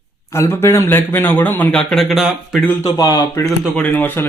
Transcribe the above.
అల్పపీడనం లేకపోయినా కూడా మనకి అక్కడక్కడ పిడుగులతో కూడిన వర్షాలు.